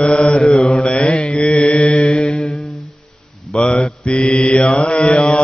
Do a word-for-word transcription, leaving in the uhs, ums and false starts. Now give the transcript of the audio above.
கருணைக்கு பக்தியாய்.